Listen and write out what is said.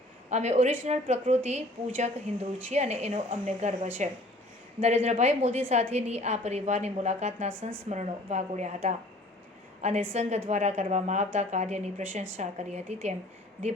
અમે ઓરિજિનલ પ્રકૃતિ પૂજક હિન્દુ છીએ અને એનો અમને ગર્વ છે. નરેન્દ્રભાઈ મોદી સાથેની આ પરિવારની મુલાકાતના સંસ્મરણો વાગોળ્યા હતા અને સંઘ દ્વારા કરવામાં આવતા કાર્યની પ્રશંસા કરી હતી તેમ.